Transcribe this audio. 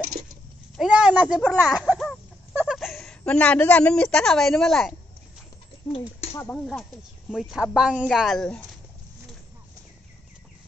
ओइ नै मासे फोरला नादो जानो मिस्था खाबायनो मालाय। मैथा बांगाल। मैथा बांगाल।